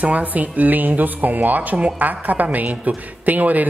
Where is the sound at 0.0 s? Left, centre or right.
Right.